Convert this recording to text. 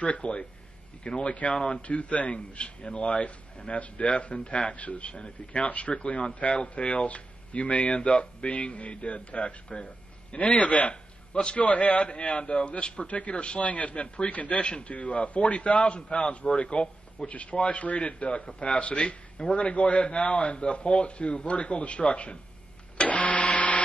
Strictly. You can only count on two things in life, and that's death and taxes. And if you count strictly on tattletales, you may end up being a dead taxpayer. In any event, let's go ahead and this particular sling has been preconditioned to 40,000 pounds vertical, which is twice rated capacity. And we're going to go ahead now and pull it to vertical destruction.